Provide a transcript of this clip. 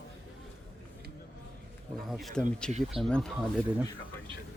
Böyle hafiften bir çekip hemen halledelim.